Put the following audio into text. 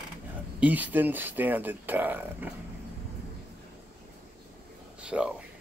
Eastern Standard Time. So.